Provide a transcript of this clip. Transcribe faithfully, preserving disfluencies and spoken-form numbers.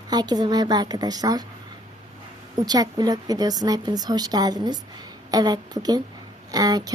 Herkese merhaba arkadaşlar. Uçak vlog videosuna hepiniz hoş geldiniz. Evet, bugün e,